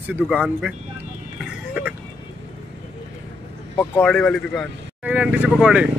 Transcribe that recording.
इसी दुकान पे पकौड़े वाली दुकान। आंटी जी पकौड़े।